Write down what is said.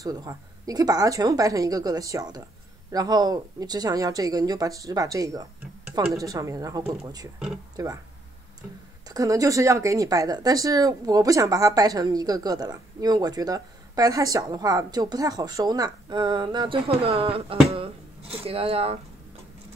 的话，你可以把它全部掰成一个个的小的，然后你只想要这个，你就只把这个放在这上面，然后滚过去，对吧？它可能就是要给你掰的，但是我不想把它掰成一个个的了，因为我觉得掰太小的话就不太好收纳。那最后呢，就给大家。